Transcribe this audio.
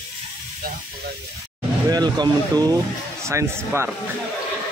Welcome to Science Park.